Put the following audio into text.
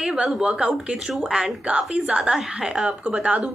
Well workout के through. And काफ़ी ज़्यादा आपको बता दूं।